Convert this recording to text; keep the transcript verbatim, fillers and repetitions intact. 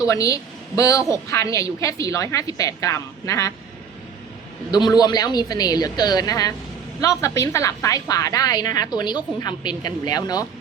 ตัวนี้เบอร์หกพันเนี่ยอยู่แค่ สี่ร้อยห้าสิบแปด กรัมนะคะ รวมๆแล้วมีเสน่ห์เหลือเกินนะคะ ลอกสปรินท์สลับซ้ายขวาได้นะคะ ตัวนี้ก็คงทำเป็นกันอยู่แล้วเนาะ